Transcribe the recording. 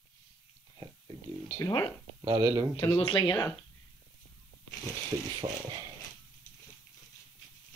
Herregud. Vill du ha den? Nej, det är lugnt. Kan du gå och slänga den? Fy fan.